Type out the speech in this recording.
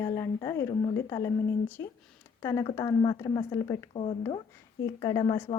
వేయాలంట ఇరుముడి తల నుంచి. తనకు తాను మాత్రం అసలు పెట్టుకోవద్దు. ఇక్కడ మా.